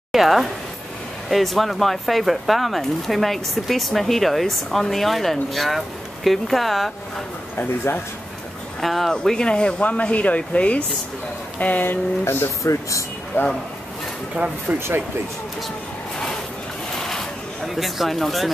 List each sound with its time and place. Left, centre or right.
0.1 s speech: centre
7.5 s speech: left
8.8 s speech: centre; by 12.0 s left
12.6 s speech: left
14.7 s speech: right
16.9 s vehicle: centre
17.6 s speech: centre